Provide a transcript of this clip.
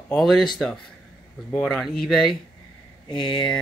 All of this stuff was bought on eBay, and